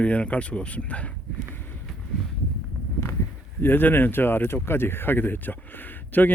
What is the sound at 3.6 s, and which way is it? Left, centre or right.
Speech, left.